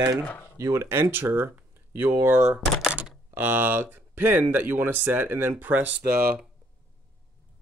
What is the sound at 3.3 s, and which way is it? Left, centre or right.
Speech, right.